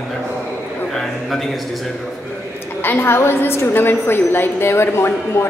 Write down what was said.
That, and nothing is decided after that. And how was this tournament for you? Like there were more